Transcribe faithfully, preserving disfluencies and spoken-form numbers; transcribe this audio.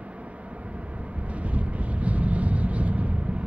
(no speech)